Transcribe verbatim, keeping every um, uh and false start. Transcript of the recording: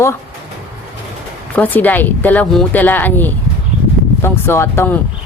ก็สิได้แต่ละหูแต่ละอันนี้ ต้องสอดต้อง